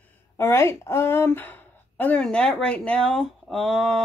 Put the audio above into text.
All right. Other than that, right now,